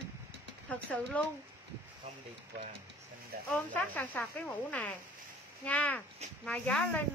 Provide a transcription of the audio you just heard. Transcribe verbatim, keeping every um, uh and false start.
Thật sự luôn. Thông điệp vàng xinh đẹp. Ôm sát sàn sạc cái mũ nè nha. Mà giá lên.